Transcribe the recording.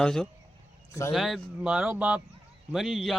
આવશો? સાહેબ, મારો બાપ મરી ગયા.